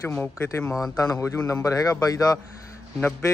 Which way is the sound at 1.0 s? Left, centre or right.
Left.